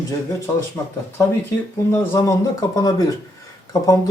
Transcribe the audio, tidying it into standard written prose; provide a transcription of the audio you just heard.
Ve çalışmakta. Tabii ki bunlar zamanla kapanabilir. Kapandığı